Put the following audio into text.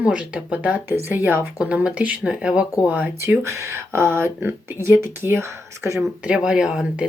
Можете подати заявку на медичну евакуацію. Є такі, скажімо, три варіанти.